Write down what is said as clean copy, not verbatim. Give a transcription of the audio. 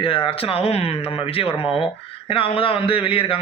அர்ச்சனாவும் நம்ம விஜய் வர்மாவும். ஏன்னா அவங்க தான் வந்து வெளியே இருக்காங்க.